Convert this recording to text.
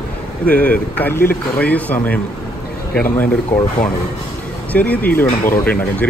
ഇത് കല്ലിൽ കുറേ സമയം കിടന്നതിന്റെ ഒരു കുഴപ്പമാണിത്. ചെറിയ തീയിൽ വേണം പൊറോട്ട ഉണ്ടാക്കാൻ. ചെറിയ.